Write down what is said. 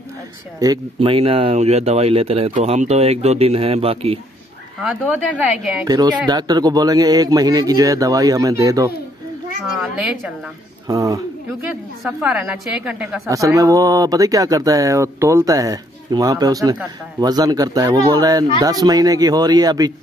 अच्छा। एक महीना जो है दवाई लेते रहे, तो हम तो 1-2 दिन हैं बाकी। हाँ, 2 दिन रह गए हैं। फिर उस डॉक्टर को बोलेंगे एक महीने की जो है दवाई हमें दे दो। हाँ, ले चलना। हाँ, क्योंकि सफर है ना, 6 घंटे का सफर। असल में वो पता क्या करता है, वो तोलता है वहाँ पे, उसने वजन करता है। वो बोल रहा है 10 महीने की हो रही है अभी।